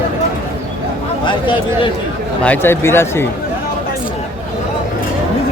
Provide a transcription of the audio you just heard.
ভাই চাই 82।